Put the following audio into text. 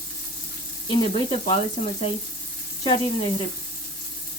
І не бийте палицями цей чарівний гриб.